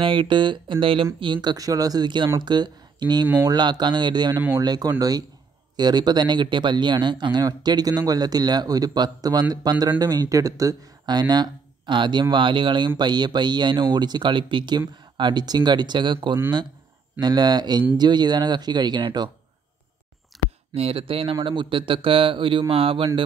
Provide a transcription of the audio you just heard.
ആയിട്ട് എന്തായാലും ഈ കക്ഷിയുള്ള സ്ഥിതിക്ക് നമുക്ക് ഇനി മുകളിലാക്കാമെന്ന് കരുതി അവനെ മുകളിലേക്ക് കൊണ്ടുപോയി. കയറിയപ്പോൾ തന്നെ കിട്ടിയ പല്ലിയാണ്. അങ്ങനെ ഒറ്റയടിക്കൊന്നും കൊല്ലത്തില്ല. ഒരു 10-12 മിനിറ്റ് എടുത്ത് അതിനെ ആദ്യം വാല് കളയും, പയ്യെ പയ്യെ അതിനെ ഓടിച്ച് കളിപ്പിക്കും, അടിച്ചും കടിച്ചൊക്കെ കൊന്ന് നല്ല എൻജോയ് ചെയ്താണ് കക്ഷി കഴിക്കണത് കേട്ടോ. നേരത്തെ നമ്മുടെ മുറ്റത്തൊക്കെ ഒരു മാവുണ്ട്.